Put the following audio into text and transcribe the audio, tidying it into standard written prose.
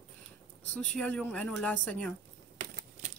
Social yung ano lasa niya.